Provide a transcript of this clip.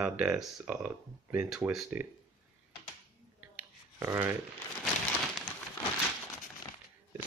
How that's been twisted. All right.